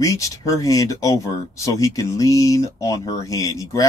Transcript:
Reached her hand over so he can lean on her hand. He grabbed.